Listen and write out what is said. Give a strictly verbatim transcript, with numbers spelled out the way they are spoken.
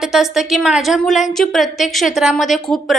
वाटत असतं की माझ्या मुलांची प्रत्येक क्षेत्रामध्ये खूप.